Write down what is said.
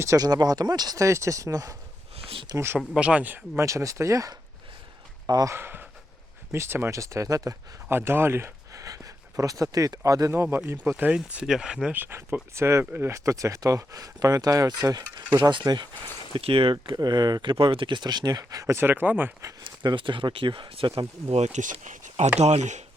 Місця вже набагато менше стає, звісно, тому що бажань менше не стає, а місця менше стає, знаєте. А далі простатит, аденома, імпотенція, знаєш, це хто це? Хто пам'ятає, це ужасний такі крипові такі страшні оці реклами 90-х років, це там було якісь. А далі.